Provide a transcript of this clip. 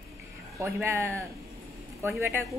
କହିବାଟାକୁ।